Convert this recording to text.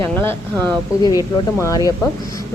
ഞങ്ങൾ പുതിയ വീട്ടിലോട്ട് മാറിയപ്പം.